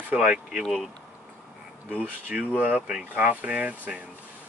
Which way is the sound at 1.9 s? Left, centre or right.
Right.